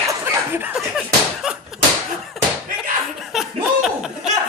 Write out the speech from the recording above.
Move!